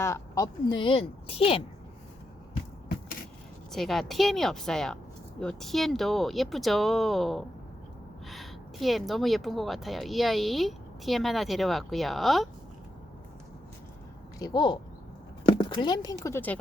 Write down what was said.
없는 TM, 제가 TM이 없어요. 요 TM도 예쁘죠? TM 너무 예쁜 것 같아요. 이 아이 TM 하나 데려왔고요. 그리고 글램핑크도 제가